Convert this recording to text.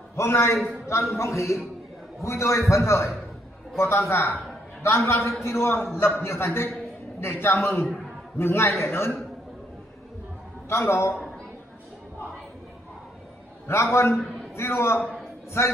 Hôm nay trong không khí vui tươi phấn khởi của toàn xã đang ra sức thi đua lập nhiều thành tích để chào mừng những ngày lễ lớn, trong đó ra quân thi đua xây.